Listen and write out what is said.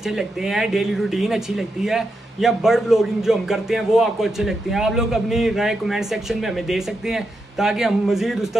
अच्छे लगते हैं, डेली रूटीन अच्छी लगती है, या बर्ड व्लॉगिंग जो हम करते हैं वो आपको अच्छे लगते हैं। आप लोग अपनी राय कमेंट सेक्शन में हमें दे सकते हैं ताकि हम मज़ीद उस।